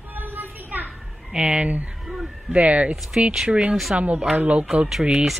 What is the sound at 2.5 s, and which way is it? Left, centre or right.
Speech, right.